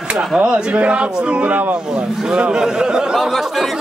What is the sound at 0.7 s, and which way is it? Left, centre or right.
A man's voice, right.